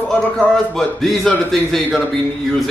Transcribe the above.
Other cars, but these are the things that you're going to be using.